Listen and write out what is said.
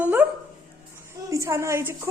Oğlum. Bir tane ayıcık.